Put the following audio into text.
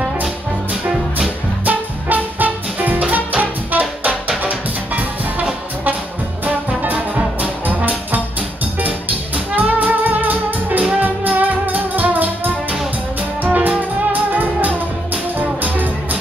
(no speech)